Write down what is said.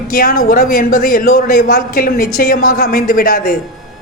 நம்பிக்கையான உறவு என்பது எல்லோருடைய வாழ்க்கையிலும் நிச்சயமாக அமைந்து விடாது.